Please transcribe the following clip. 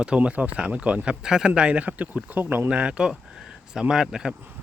โทรมาสอบถามกันก่อนครับ ถ้าท่านใดนะครับจะขุดโคกหนองนาก็ สามารถนะครับ